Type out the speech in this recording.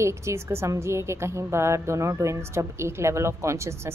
एक चीज़ को समझिए कि कई बार दोनों ट्विंस जब एक level of consciousness.